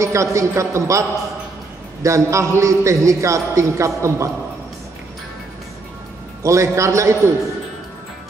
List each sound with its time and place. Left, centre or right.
0.0 s a man's voice: right
2.0 s a man's voice: right
6.4 s a man's voice: right